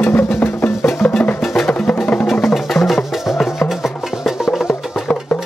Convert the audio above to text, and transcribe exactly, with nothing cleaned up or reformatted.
(no speech)